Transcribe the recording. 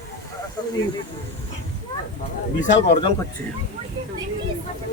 বিশাল গর্জন করছে।